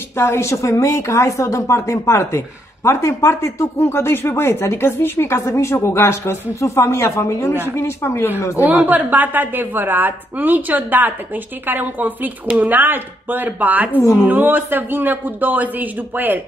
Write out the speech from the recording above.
Ești o femeie, că hai să o dăm parte în parte. Parte în parte tu cu încă 12 băieți. Adică îți vin și mie ca să vin și eu cu o gașcă. Sunt sub familia familionului și vine și familionul meu să ne Un bată. Bărbat adevărat, niciodată când știi că are un conflict cu un alt bărbat, nu o să vină cu 20 după el.